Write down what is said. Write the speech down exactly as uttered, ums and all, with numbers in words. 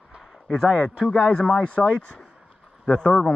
Is I had two guys in my sights. The third one